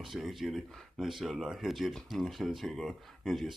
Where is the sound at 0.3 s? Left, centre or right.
Centre.